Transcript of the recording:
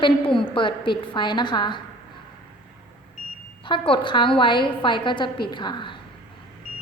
เป็นปุ่มเปิดปิดไฟนะคะ ถ้ากดค้างไว้ไฟก็จะปิดค่ะ